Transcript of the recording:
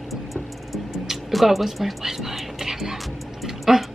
You gotta whisper, whisper, camera.